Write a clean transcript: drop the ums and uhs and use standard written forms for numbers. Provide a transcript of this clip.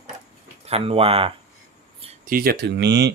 ธันวา ที่จะถึงนี้